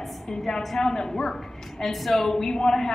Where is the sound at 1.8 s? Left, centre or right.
Centre.